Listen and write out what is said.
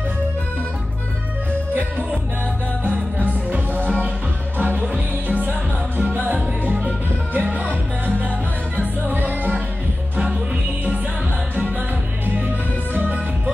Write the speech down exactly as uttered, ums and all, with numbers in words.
Que en una cabaña sola agonizaba mi madre, que en una cabaña sola agonizaba mi madre.